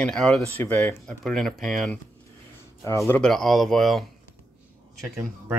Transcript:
And out of the sous vide, I put it in a pan, a little bit of olive oil, chicken.